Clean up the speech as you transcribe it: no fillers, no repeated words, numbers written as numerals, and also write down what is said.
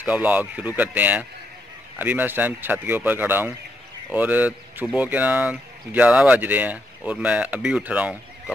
का व्लॉग शुरू करते हैं। अभी मैं इस टाइम छत के ऊपर खड़ा हूँ और सुबह के ना 11 बज रहे हैं और मैं अभी उठ रहा हूँ।